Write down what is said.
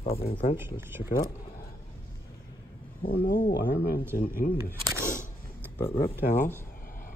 Probably in French. Let's check it out. Oh no, Iron Man's in English. But Reptiles.